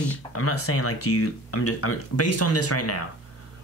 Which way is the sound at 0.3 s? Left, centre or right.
Left.